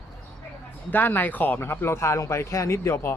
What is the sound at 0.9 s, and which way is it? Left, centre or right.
A man's voice, left.